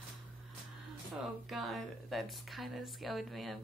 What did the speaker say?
Oh god, that's kind of scared me. I'm